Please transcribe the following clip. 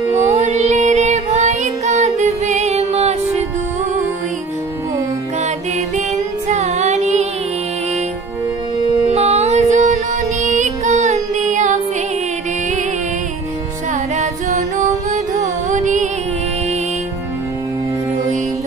মরলে রে ভাই কাঁদবে মাস দুই, বউ কাঁদে দিন চারি। মা জননী কান্দিয়া ফেরে সারা জনম ধরি। রইল।